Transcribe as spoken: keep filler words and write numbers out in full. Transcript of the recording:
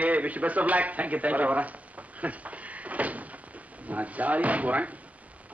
Wish best of luck. Thank you, thank you. வரேன். நான் ஜாலியா போறேன்.